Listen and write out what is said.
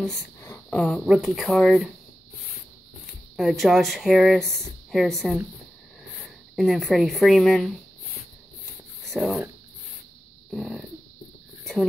Rookie card, Josh Harrison, and then Freddie Freeman. So, Tony.